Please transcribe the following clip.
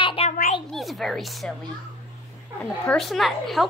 He's very silly. And the person that helped